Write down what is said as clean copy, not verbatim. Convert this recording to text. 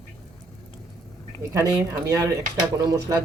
এখানে আমি আর এক্সট্রা কোনো মশলা।